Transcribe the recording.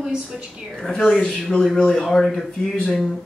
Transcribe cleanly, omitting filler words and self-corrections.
Switch gears. I feel like it's just really, really hard and confusing.